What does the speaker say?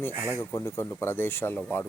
అలాగే కొన్ని కొన్ని ప్రదేశాల్లో వాడు.